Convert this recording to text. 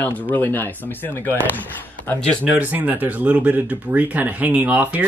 Sounds really nice. Let me see, let me go ahead and I'm just noticing that there's a little bit of debris kind of hanging off here.